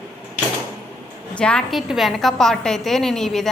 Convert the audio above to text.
Jacket వెనక part అయితే నేను ఈ విధంగా.